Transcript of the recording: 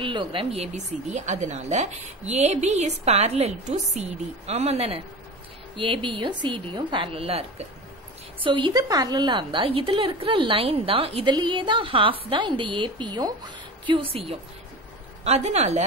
Parallelogram ABCD. அதனால AB is parallel to CD. ஆமா தானே? ABயும் CDயும் parallel இருக்கு. சோ இது parallel இருந்தா இதுல இருக்கிற லைன் தான், இதுலயே தான் ஹாஃப் தான் இந்த APயும் QCயும். அதனால.